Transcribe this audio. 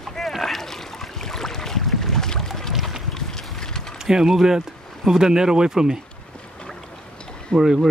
Yeah, move that net away from me. Where